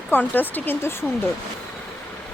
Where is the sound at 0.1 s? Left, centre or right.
Left.